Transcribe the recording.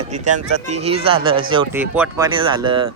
ती त्यांचा ती ही झालं, शेवटी पोटपाणी झालं.